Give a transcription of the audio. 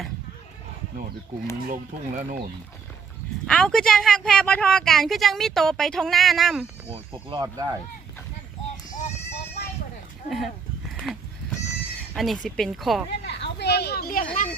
โน่นอีกกลุ่มหนึ่งลงทุ่งแล้วโน่น เอาคือจังหักแพรบ่ทอกัน คือจังมีโตไปทงหน้านำ โอ้ยพวกรอดได้ อันนี้สิเป็นคอก เอาไปเรียกนั่น